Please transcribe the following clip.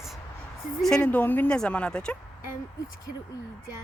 Sizinle Senin doğum günün ne zaman Adacığım? Üç kere uyuyacağız.